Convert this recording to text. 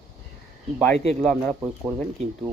বাড়িতে এগুলো আপনারা প্রয়োগ করবেন, কিন্তু।